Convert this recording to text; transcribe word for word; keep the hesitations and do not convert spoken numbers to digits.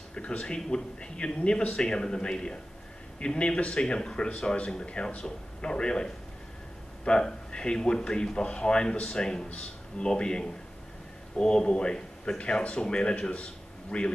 Because he would, you'd never see him in the media. You'd never see him criticising the council. Not really. But he would be behind the scenes lobbying. Oh boy, the council managers really.